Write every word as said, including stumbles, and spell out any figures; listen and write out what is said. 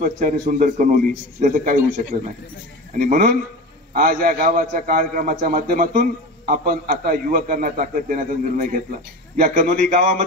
स्वच्छ आणि सुंदर कनोली, त्याचं काही होऊ शकलं नाही. आणि म्हणून आज या गावाच्या कार्यक्रमाच्या माध्यमातून आपण आता युवकांना ताकद देण्याचा निर्णय घेतला. या कनोली गावामध्ये.